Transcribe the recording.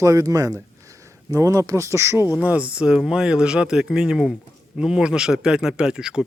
Від мене. Ну вона просто що, вона має лежати як мінімум, ну, можна ще 5 на 5 очко.